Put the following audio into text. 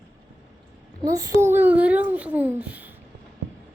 Nasıl oluyor görüyor musunuz?